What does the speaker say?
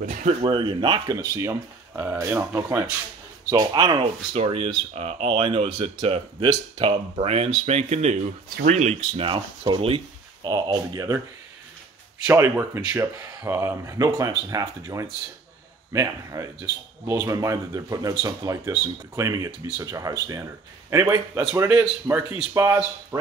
But everywhere you're not going to see them, you know, no clamps. So I don't know what the story is. All I know is that this tub, brand spanking new, 3 leaks now, totally, all together. Shoddy workmanship, no clamps in half the joints. Man, it just blows my mind that they're putting out something like this and claiming it to be such a high standard. Anyway, that's what it is. Marquis Spas.